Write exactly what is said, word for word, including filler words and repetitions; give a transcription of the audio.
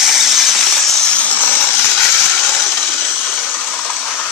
(no speech)